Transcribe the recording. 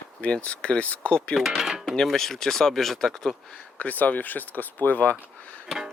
Więc Chris kupił. Nie myślcie sobie, że tak tu Chrisowi wszystko spływa.